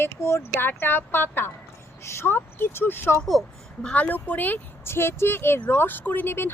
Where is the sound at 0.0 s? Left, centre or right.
Left.